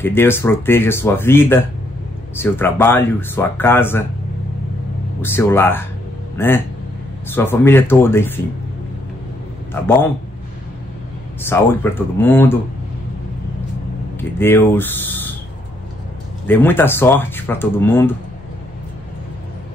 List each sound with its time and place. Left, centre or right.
0.0 s speech: centre
5.2 s speech: centre
9.8 s speech: centre
11.4 s speech: centre
14.4 s speech: centre
16.4 s speech: centre